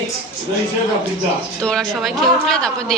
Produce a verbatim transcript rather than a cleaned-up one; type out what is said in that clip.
তো ওরা সবাই খেয়ে উঠলে তারপর দিয়ে।